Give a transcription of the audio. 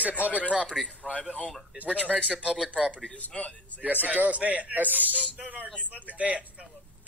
It public property. Private owner. Which makes it public property. It's not. Yes, it does. Don't argue. Let the cops tell us.